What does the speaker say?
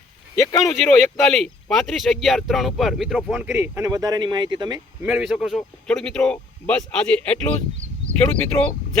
9104135113 ઉપર મિત્રો ફોન કરી અને વધારાની માહિતી તમે મેળવી શકો છો. ખેડૂત મિત્રો, બસ આજે એટલું જ. ખેડૂત મિત્રો.